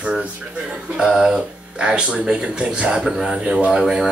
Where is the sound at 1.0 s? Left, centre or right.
Centre.